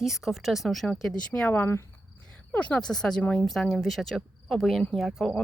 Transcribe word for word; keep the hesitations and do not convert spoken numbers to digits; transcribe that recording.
Disco wczesną, już ją kiedyś miałam. Można w zasadzie moim zdaniem wysiać obojętnie jaką.